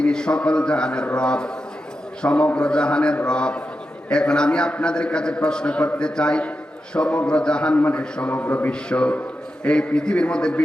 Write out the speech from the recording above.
সকল জাহানের রব, সমগ্র জাহানের রব। এখন আমি আপনাদের কাছে প্রশ্ন করতে চাই, সমগ্র জাহান মানে সমগ্র বিশ্ব। এই পৃথিবীর মধ্যে।